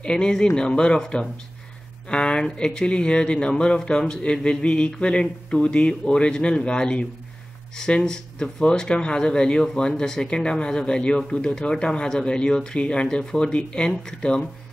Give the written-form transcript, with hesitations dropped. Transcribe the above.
N is the number of terms, and actually here the number of terms, it will be equivalent to the original value. Since the first term has a value of 1, the second term has a value of 2, the third term has a value of 3, and therefore the nth term